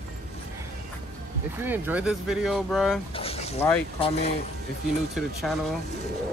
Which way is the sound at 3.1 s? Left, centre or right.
Centre.